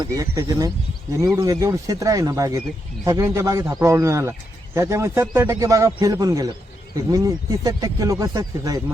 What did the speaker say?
एकट्याचे नाही, जे निवडून जेवढं क्षेत्र आहे ना बागेचं, सगळ्यांच्या बागेत हा प्रॉब्लेम आला. त्याच्यामुळे 70% बागा फेल पण गेल्या. एक मिनी 30% लोक सक्सेस आहेत.